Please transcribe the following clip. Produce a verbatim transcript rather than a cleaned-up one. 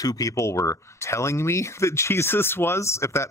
Two people were telling me that Jesus was, if that